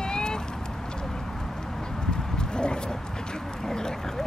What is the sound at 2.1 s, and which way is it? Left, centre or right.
Horse, centre.